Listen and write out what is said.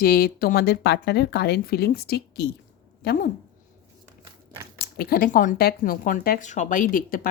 যে তোমাদের পার্টনারের কারেন্ট ফিলিংস ঠিক কী, কেমন? এখানে contact, no contact সবাই দেখতে।